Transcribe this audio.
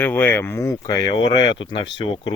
Реве, мукає, оре тут на всю округу.